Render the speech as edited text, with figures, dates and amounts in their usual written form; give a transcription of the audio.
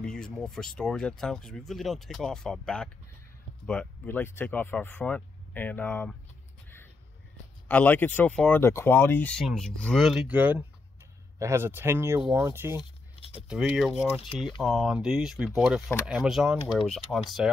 Be used more for storage at the time because we really don't take off our back, but we like to take off our front. And I like it so far. The quality seems really good. It has a 10-year warranty, a 3-year warranty on these. We bought it from Amazon where it was on sale.